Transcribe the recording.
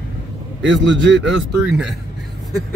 It's legit us three now.